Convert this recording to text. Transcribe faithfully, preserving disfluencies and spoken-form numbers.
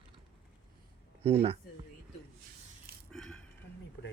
ฮู้น่ะ มันมีผู้ใด